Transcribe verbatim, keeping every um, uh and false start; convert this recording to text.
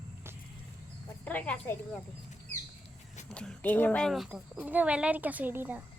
கொட்டரக்காய் செடிங்க அது. இங்க பாருங்க, இது வெள்ளரிக்காய் செடி தான்.